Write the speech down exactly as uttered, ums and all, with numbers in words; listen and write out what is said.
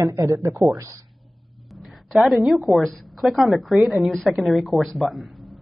And edit the course. To add a new course, click on the Create a New Secondary Course button.